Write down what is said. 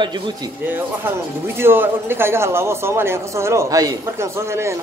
Jabuuti. Dee waxaan Jabuuti ninkaa iga hallaabo Soomaaliya ka soo helo. Haye. Markaan soo heleen.